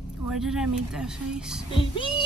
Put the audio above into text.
Why did I make that face?